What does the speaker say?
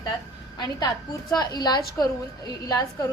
आणि तात्पुरता इलाज करून.